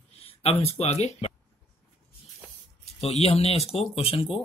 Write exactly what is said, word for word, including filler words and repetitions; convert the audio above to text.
अब हम इसको आगे, तो ये हमने इसको क्वेश्चन को।